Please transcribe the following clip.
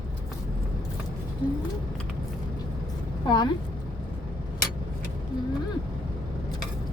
หอม